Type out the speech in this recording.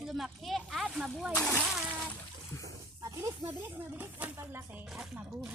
Lumaki at mabuhay lahat. Mabilis, mabilis, mabilis ang paglaki at mabuhay.